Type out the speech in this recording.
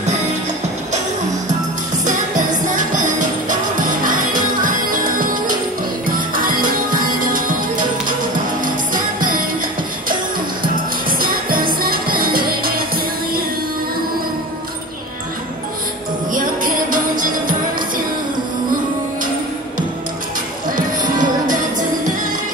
Snapping, snapping. I know, I know, I know, I know. Snapping, ooh, snapping, snapping. Baby, I feel you. 뿌옇게 번지는 perfume. 물 같은.